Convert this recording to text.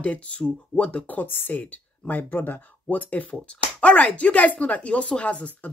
To what the court said. My brother, what effort. All right, do you guys know that he also has a